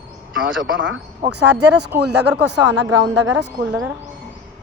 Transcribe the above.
చెప్పనా? ఒకసారి జర స్కూల్ దగ్గరకు వస్తావా అన్న? గ్రౌండ్ దగ్గర, స్కూల్ దగ్గర.